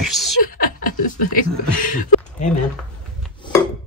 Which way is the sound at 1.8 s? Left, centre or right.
Left.